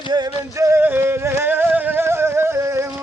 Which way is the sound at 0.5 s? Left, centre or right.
Right.